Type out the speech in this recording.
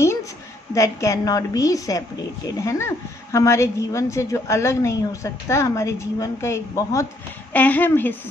Means that can not be separated, है ना, हमारे जीवन से जो अलग नहीं हो सकता, हमारे जीवन का एक बहुत अहम हिस्सा।